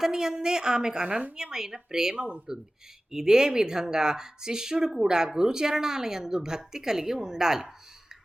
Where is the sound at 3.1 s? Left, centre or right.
Centre.